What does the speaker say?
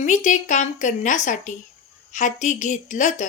तुम्ही ते काम करण्यासाठी हाती घेतलं तर.